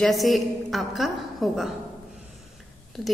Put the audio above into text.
जैसे आपका होगा। तो।